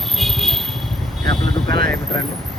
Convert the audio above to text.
हे आपलं दुकान आहे मित्रांनो.